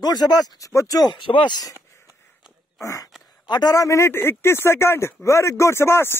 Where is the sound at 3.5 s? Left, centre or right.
Left.